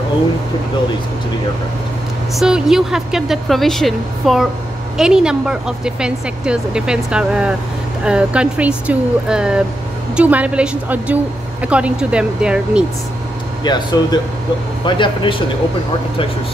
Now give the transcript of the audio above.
Own capabilities into the aircraft. So you have kept that provision for any number of defense sectors, defense countries to do manipulations or do according to them their needs. Yeah, so by definition, the open architecture